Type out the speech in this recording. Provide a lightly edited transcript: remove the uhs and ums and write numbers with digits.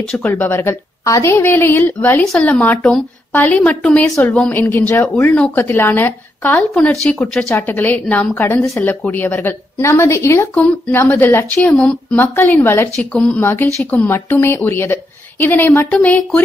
ஏற்றுக்கொள்பவர்கள். அதே வேளையில் வழி சொல்ல மாட்டோம், பழி மட்டுமே சொல்வோம் என்கின்ற உள்நோக்கத்திலான காழ்ப்புணர்ச்சி குற்றச்சாட்டுகளை நாம் கடந்து செல்லக்கூடியவர்கள். நமது இலக்கும் நமது லட்சியமும் மக்களின் வளர்ச்சிக்கும் மகிழ்ச்சிக்கும் மட்டுமே உரியது. இதனை மட்டுமே குறி